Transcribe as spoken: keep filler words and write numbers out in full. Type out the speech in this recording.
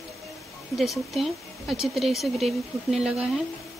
देख सकते हैं अच्छी तरीके से ग्रेवी फूटने लगा है।